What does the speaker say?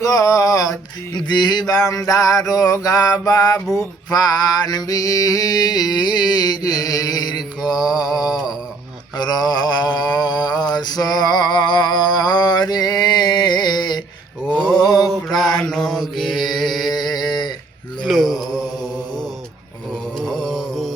দিবাম দারোগা বাবু পান বীরের রসরে ও প্রাণ গে লো।